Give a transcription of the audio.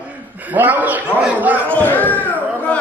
Bro, I was like,